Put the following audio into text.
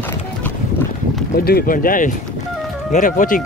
બધું પણ જાય ઘરે પહોંચી.